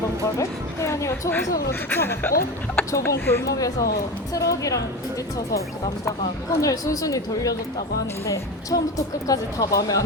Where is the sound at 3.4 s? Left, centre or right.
Left.